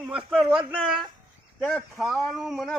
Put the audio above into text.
મસ્ત રોજ ને તે ખાવાનું મને.